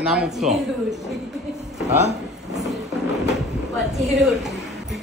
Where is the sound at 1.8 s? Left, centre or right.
Centre.